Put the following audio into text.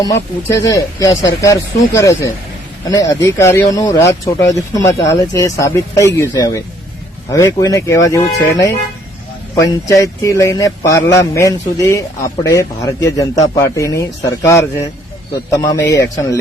પૂછે છે કે આ સરકાર શું કરે છે અને અધિકારીઓનું રાજ છોટાઉદેપુરમાં ચાલે છે એ સાબિત થઈ ગયું છે. હવે કોઈને કહેવા જેવું છે નહીં. પંચાયતથી લઈને પાર્લામેન્ટ સુધી આપણે ભારતીય જનતા પાર્ટીની સરકાર છે, તો તમામે એ એક્શન.